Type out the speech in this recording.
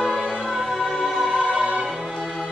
(no speech)